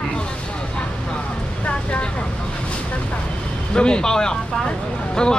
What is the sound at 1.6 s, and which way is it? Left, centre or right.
Speech, left.